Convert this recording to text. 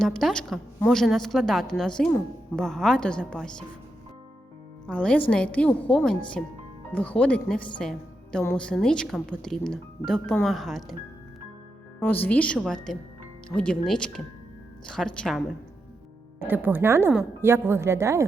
Пташка може наскладати на зиму багато запасів. Але знайти у хованці виходить не все, тому синичкам потрібно допомагати. Розвішувати годівнички з харчами. Давайте поглянемо, як виглядає.